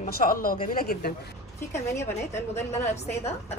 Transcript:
ما شاء الله جميلة جدا. في كمان يا بنات الموديل اللي أنا لابساه ده. أنا.